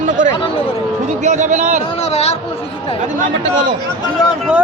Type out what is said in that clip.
করে। সুযোগ দেওয়া যাবে না আর? না ভাই, আর কোনো সুযোগ নাই। নাজিম, নাম্বারটা বলো। 014।